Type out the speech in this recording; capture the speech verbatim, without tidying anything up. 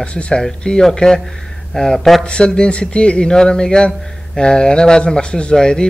مخصوص حقیقی یا که particle density اینا رو می‌گن، یعنی وزن مخصوص ظاهری.